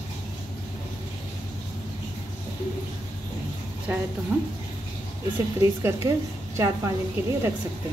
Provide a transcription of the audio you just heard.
चाहे तो हम इसे फ्रीज़ करके 4-5 दिन के लिए रख सकते हैं।